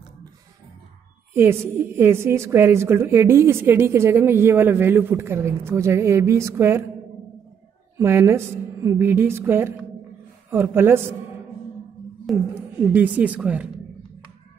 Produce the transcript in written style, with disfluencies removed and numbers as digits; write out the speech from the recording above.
AC square is equal to AD, इस AD के जगह में ये वाला वैल्यू पुट कर देंगे तो हो जाएगा AB square minus BD square और plus DC square.